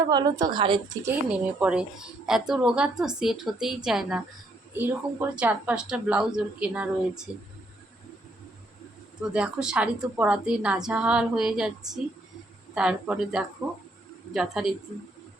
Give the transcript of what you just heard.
বলো তো ঘাড়ের থেকেই নেমে পড়ে, এত রোগা তো সেট হতেই চায় না। এরকম করে 4-5টা ব্লাউজ ওর কেনা রয়েছে। তো দেখো শাড়ি তো পরাতেই নাজেহাল হয়ে যাচ্ছি। তারপরে দেখো যথারীতি।